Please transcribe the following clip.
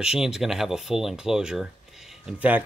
Machine's going to have a full enclosure. In fact,